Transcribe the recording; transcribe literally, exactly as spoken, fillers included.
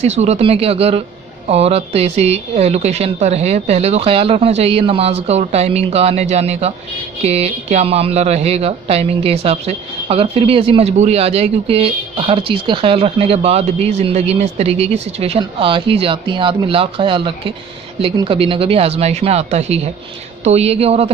ऐसी सूरत में कि अगर औरत ऐसी लोकेशन पर है, पहले तो ख़याल रखना चाहिए नमाज का और टाइमिंग का, आने जाने का, कि क्या मामला रहेगा टाइमिंग के हिसाब से। अगर फिर भी ऐसी मजबूरी आ जाए, क्योंकि हर चीज़ का ख़याल रखने के बाद भी ज़िंदगी में इस तरीके की सिचुएशन आ ही जाती है, आदमी लाख ख़याल रखे लेकिन कभी ना कभी आजमाइश में आता ही है। तो ये कि औरत।